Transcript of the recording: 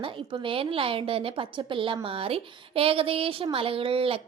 ഇപ്പം വേനലായതുകൊണ്ട് തന്നെ പച്ചപ്പെല്ലാം മാറി ഏകദേശം മലകളിലൊക്കെ.